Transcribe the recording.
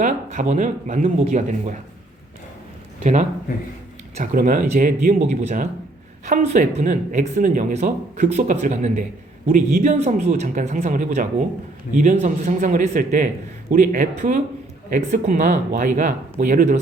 가번은 맞는 보기가 되는 거야. 되나? 네. 자, 그러면 이제 니은 보기 보자. 함수 f는 x는 0에서 극소값을 갖는데 우리 이변수함수 잠깐 상상을 해보자고. 네. 이변수함수 상상을 했을 때 우리 f x, y가 뭐 예를 들어.